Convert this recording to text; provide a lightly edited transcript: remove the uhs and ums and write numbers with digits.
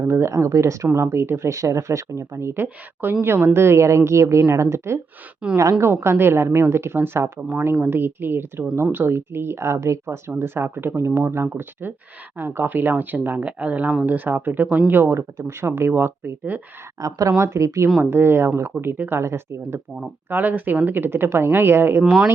இருந்தது. அங்கே போய் ரெஸ்ட் ரூம்லாம் போயிட்டு ரெஃப்ரெஷ் கொஞ்சம் பண்ணிவிட்டு கொஞ்சம் வந்து இறங்கி அப்படியே நடந்துட்டு அங்கே உட்காந்து எல்லாருமே வந்து டிஃபன் சாப்பிட்டோம். மார்னிங் வந்து இட்லி எடுத்துகிட்டு வந்தோம். ஸோ இட்லி பிரேக்ஃபாஸ்ட் வந்து சாப்பிட்டுட்டு கொஞ்சம் மோர்லாம் குடிச்சிட்டு காஃபிலாம் வச்சுருந்தாங்க. அதெல்லாம் வந்து சாப்பிட்டுட்டு கொஞ்சம் ஒரு 10 நிமிஷம் அப்படியே வாக் போயிட்டு அப்புறமா திருப்பியும் வந்து அவங்கள கூட்டிகிட்டு காளஹஸ்தி வந்து போனோம். காளஹஸ்தி வந்து கிட்டத்தட்ட பார்த்திங்கன்னா மார்னிங்.